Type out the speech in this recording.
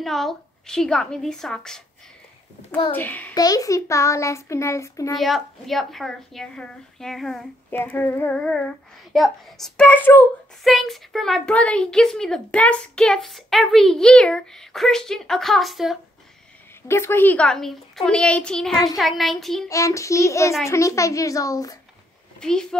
Espinal, she got me these socks. Well, Daisy Paola Espinal Espinal. Yep, her, yeah, her, yeah, her, yeah, her, her, her. Yep. Special thanks for my brother. He gives me the best gifts every year. Christian Acosta. Guess what he got me? 2018, hashtag 19. And he is 25 years old. FIFA.